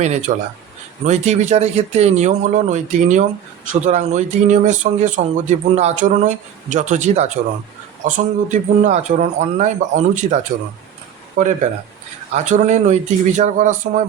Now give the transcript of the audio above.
মেনে চলা। নৈতিক বিচারের ক্ষেত্রে এই নিয়ম হলো নৈতিক নিয়ম। সুতরাং নৈতিক নিয়মের সঙ্গে সঙ্গতিপূর্ণ আচরণই যথোচিত আচরণ। অসঙ্গতিপূর্ণ আচরণ অন্যায় বা অনুচিত আচরণ। পরে প্যারা, আচরণের নৈতিক বিচার করার সময়।